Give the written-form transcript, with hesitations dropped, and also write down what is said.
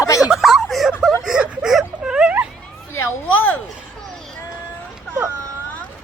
ไปอีก เสียวเวอร์